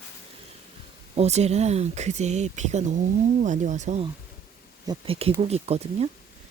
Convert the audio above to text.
어제랑 그제 비가 너무 많이 와서 옆에 계곡이 있거든요.